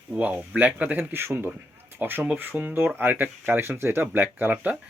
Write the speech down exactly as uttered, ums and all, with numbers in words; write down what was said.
Wow, ব্ল্যাকটা দেখেন কি সুন্দর, অসম্ভব সুন্দর। আরেকটা কালেকশন এটা ব্ল্যাক কালারটা।